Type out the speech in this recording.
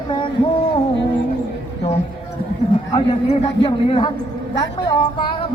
แมงผู้ จบ เอาอย่างนี้ครับเที่ยวนี้นะ ยังไม่ออกมาครับ